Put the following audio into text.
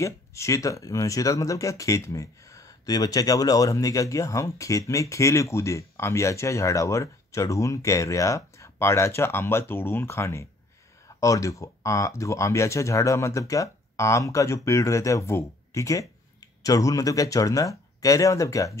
है, शेतात मतलब क्या? खेत में। तो ये बच्चा क्या बोला, और हमने क्या किया, हम खेत में खेले कूदे। आंब्याच्या झाडावर चढून कैऱ्या, पाडाचा आंबा तोडून खाणे। और देखो, देखो आंब्याच्या झाड़ा मतलब क्या? आम का जो पेड़ रहता है वो, ठीक है। चढून मतलब क्या? चढ़ना। कैऱ्या मतलब क्या?